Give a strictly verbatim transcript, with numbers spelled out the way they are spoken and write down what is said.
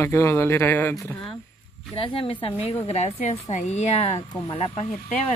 No quiero salir ahí adentro. Ajá. Gracias, mis amigos, gracias ahí a Comalapa G T, ¿verdad?